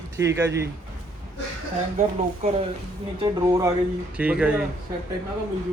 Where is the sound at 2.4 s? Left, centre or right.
Right; by 4.5 s centre.